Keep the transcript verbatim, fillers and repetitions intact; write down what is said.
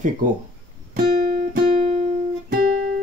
Ficou.